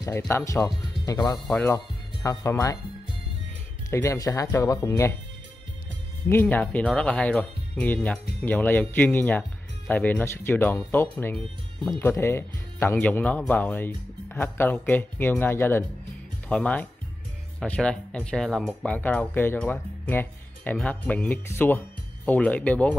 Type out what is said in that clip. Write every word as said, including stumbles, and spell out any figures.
Chạy tám sò nên các bác khỏi lo, hát thoải mái. Tí nữa em sẽ hát cho các bác cùng nghe. Nghe nhạc thì nó rất là hay rồi, nghe nhạc dòng là dòng chuyên nghe nhạc, tại vì nó sức chịu đòn tốt nên mình có thể tận dụng nó vào hát karaoke nghêu ngai gia đình thoải mái. Rồi sau đây em sẽ làm một bản karaoke cho các bác nghe. Em hát bằng mic Shure U L X B bốn.